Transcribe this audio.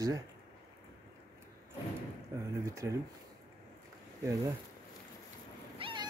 Size. Öyle bitirelim. Ya da.